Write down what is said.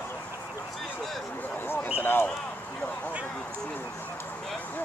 It's an hour. You got a horrible group of seniors.